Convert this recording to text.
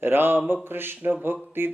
রামকৃষ্ণ ভক্তি।